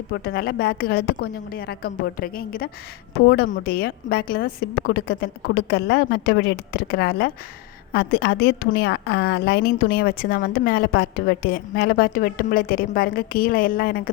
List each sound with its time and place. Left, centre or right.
0.1 s a woman's voice: left